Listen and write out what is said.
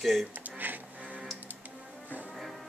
Game.